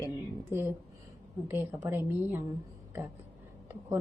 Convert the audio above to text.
เป็นซื่อ น้องเต้ก็บ่ได้มีหยัง ก็ทุกคน